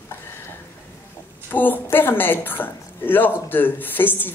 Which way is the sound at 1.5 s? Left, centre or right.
Left.